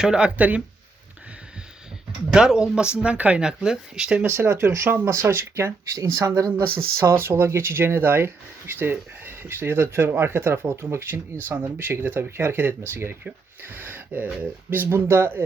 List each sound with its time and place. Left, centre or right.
0.0 s speech: centre
2.3 s speech: centre
4.3 s speech: right
6.6 s speech: right